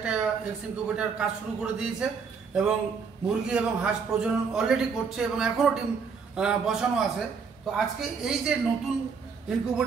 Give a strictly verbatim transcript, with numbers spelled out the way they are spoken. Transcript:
একটা x incubator কাজ শুরু করে দিয়েছে এবং মুরগি এবং হাঁস প্রজনন অলরেডি করছে এবং এখনও ডিম বসানো আছে। তো আজকে এই যে নতুন ইনকিউবেটর।